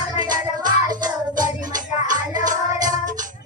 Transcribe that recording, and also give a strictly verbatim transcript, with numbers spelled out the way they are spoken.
वास गरी माझ्या आलं.